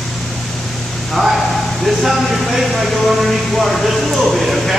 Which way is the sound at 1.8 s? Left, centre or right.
Centre.